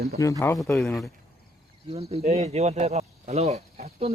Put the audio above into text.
ಇನ್ನೊಂದು ಹಾವು ಸತ್ತೋಗಿದೆ ನೋಡಿ. ಜೀವಂತ. ಹಲೋ. ಅಷ್ಟೊಂದು.